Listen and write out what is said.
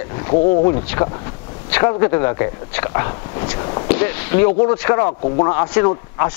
こういうふうに近づけてるだけ。で、横の力はここの足の。